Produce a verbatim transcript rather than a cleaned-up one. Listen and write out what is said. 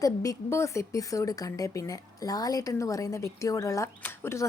Big boss episode കണ്ടേ പിന്നെ ലാലേട്ടൻ എന്ന് പറയുന്ന വ്യക്തിയോടുള്ള ഒരു.